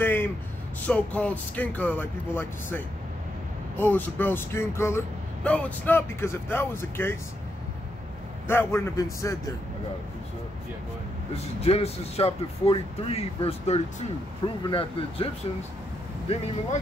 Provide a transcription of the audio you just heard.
Same so-called skin color, like people like to say. Oh, it's about skin color. No, it's not, because if that was the case, that wouldn't have been said there. I got it. Yeah, go ahead. This is Genesis chapter 43, verse 32, proving that the Egyptians didn't even like